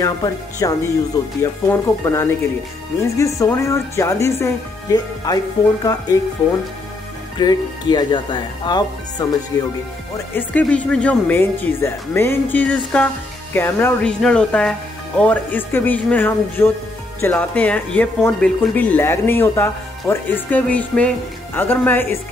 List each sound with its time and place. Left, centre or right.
0.0 s speech: centre
7.3 s speech: centre